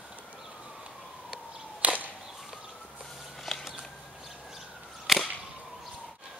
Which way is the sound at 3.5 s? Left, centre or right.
Centre.